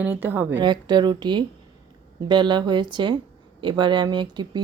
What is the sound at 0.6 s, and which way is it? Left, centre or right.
A woman's voice, centre.